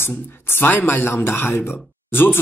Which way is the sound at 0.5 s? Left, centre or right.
Left.